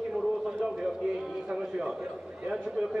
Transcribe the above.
팀으로 선정되었기에 이 상을 수여합니다. 대한축구협회.